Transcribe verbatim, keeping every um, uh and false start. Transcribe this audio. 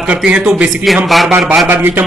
करते हैं तो बेसिकली हम बार बार बार बार ये टर्म।